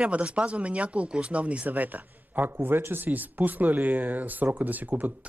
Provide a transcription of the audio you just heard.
Трябва да спазваме няколко основни съвета. Ако вече са изпуснали срока да си купят